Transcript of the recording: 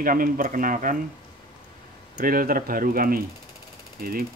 Kami memperkenalkan reel terbaru kami. Ini.